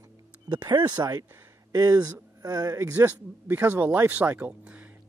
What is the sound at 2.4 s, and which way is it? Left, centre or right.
Speech, right.